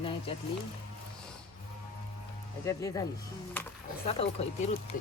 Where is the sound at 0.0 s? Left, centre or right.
Centre.